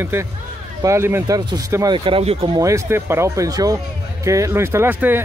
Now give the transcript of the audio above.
Para alimentar su sistema de car audio como este para Open Show, que lo instalaste